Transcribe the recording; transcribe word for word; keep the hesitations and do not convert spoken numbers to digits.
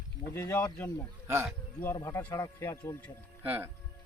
মজে যাওয়ার জন্য হ্যাঁ জোয়ার ভাটা ছাড়া খেয়া চলছে না। হ্যাঁ।